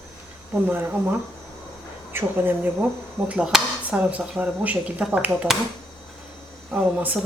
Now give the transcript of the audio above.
Bunları ama çok önemli bu. Mutlaka sarımsakları bu şekilde patlatalım. Aroması.